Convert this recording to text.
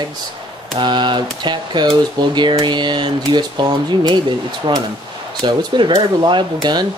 Tapcos, Bulgarians, U.S. Palms, you name it, it's run them. So it's been a very reliable gun.